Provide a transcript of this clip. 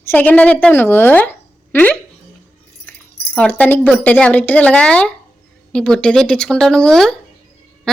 Second అది ఇస్తావు నువ్వు? కొడతా నీకు బొట్టేది ఎవరిట్టారు ఇలాగా? నీ బొట్టేది ఎట్టించుకుంటావు నువ్వు?